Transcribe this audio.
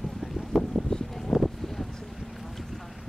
She makes all this time.